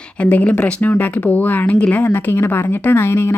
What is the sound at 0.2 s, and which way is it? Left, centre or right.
A woman's voice, left.